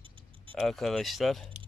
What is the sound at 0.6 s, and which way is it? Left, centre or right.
Speech, centre.